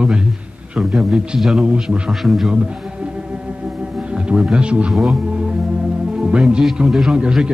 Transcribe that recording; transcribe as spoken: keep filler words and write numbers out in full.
Ben, je regarde les petites annonces, je me cherche un job. À tous les places où je vais, ou bien ils me disent qu'ils ont déjà engagé.